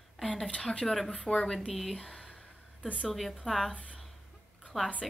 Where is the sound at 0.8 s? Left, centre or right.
Centre.